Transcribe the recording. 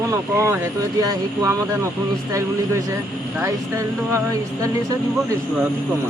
নকওঁ, সেইটো এতিয়া সি কোৱা মতে নতুন ষ্টাইল বুলি কৈছে। তাৰ ষ্টাইলটো আৰু ষ্টাইলিছে দিব দিছোঁ আৰু কি ক'ম।